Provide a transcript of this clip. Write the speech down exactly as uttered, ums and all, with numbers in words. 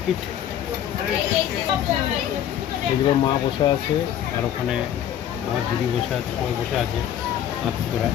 এগুলো মা বসে আছে, আর ওখানে আমার দিদি বসে আছে, সবাই বসে আছে আত্মীয়রা।